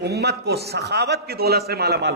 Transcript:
उम्मत को सखावत की दौलत से मालामाल।